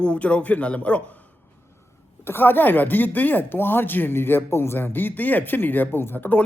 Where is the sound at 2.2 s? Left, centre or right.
Left.